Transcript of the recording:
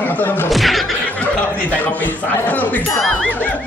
Mata ng bagsak. Hindi tayo mapisa. Mata ng pigsa.